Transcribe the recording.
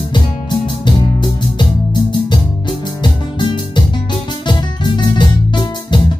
(no speech)